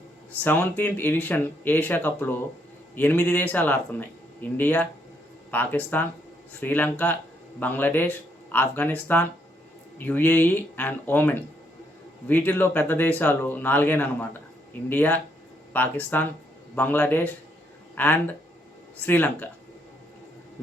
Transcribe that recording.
17th edition Asia కప్లో 8 దేశాలు ఆడుతున్నాయి. India, Pakistan, Sri Lanka, Bangladesh, Afghanistan, UAE and Oman. వీటిల్లో పెద్ద దేశాలు నాలుగేనమాట: India, Pakistan, Bangladesh and Sri Lanka.